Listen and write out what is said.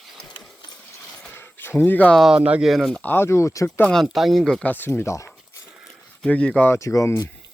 송이가 나기에는 아주 적당한 땅인 것 같습니다. 여기가 지금.